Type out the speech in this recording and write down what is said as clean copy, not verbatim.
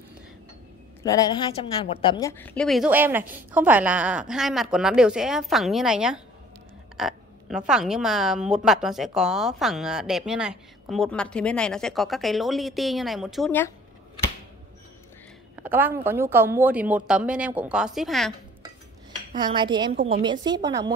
Loại này là 200.000 một tấm nhá. Lưu ý giúp em này, không phải là hai mặt của nó đều sẽ phẳng như này nhá. Nó phẳng nhưng mà một mặt nó sẽ có phẳng đẹp như này, còn một mặt thì bên này nó sẽ có các cái lỗ li ti như này một chút nhá. Các bác có nhu cầu mua thì một tấm bên em cũng có ship hàng. Hàng này thì em không có miễn ship, bác nào mua.